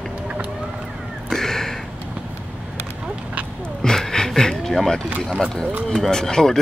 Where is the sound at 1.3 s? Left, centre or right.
Centre.